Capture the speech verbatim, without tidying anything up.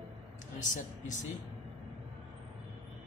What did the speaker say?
Reset P C.